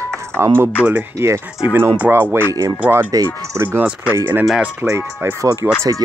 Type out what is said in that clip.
I'm a bullet, yeah, even on Broadway, in broad day, where the guns play and the knives play. Like, fuck you, I take